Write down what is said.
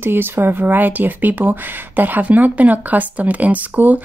To use for a variety of people that have not been accustomed in school.